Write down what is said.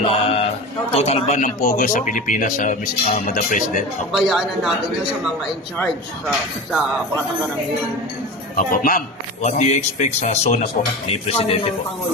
Total ban ng POGO sa Pilipinas, Madam President. Opo. Bayaan na natin yun sa mga in charge sa patakarang yun. Opo. Ma'am, what do you expect sa SONA po ni Presidente po?